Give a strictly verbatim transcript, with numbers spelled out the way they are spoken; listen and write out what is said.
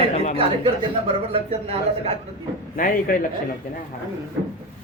कार्यकर्त्यांना बरोबर लक्षात नाही आलं तर काय करतील? नाही, इकडे लक्ष नव्हते ना. हा.